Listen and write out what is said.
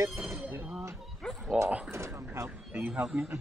Wow. Help. Can you help me?